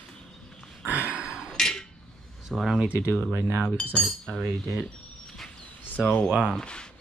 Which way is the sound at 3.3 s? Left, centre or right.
Right.